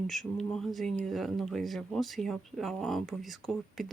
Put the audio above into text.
Іншому магазині новий завоз, я обов'язково піду.